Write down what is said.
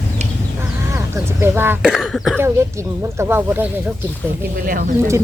ป้าคันสิไปว่า เจ้าอย่ากินมันก็เว้าบ่ได้เลยเรากินไป กินไปแล้ว กิน